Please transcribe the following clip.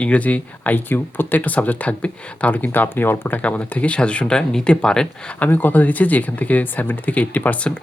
ইংরেজি, আইকিউ প্রত্যেকটা সাবজেক্ট থাকবে। তাহলে কিন্তু আপনি অল্প টাকা আমাদের থেকে সাজেশনটা নিতে পারেন। আমি কথা দিচ্ছি যে এখান থেকে 70 থেকে 80%।